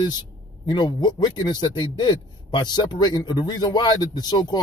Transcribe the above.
You know, wickedness that they did by separating. The reason why the so-called